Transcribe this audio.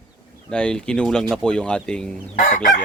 Dahil kinulang na po yung ating mapaglagyan.